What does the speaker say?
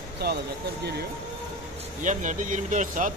Sağlıcakla geliyor. Yemler de 24 saat.